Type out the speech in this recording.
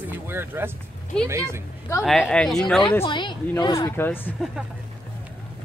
And you wear a dress? Amazing. And you know this. Point. You know this because.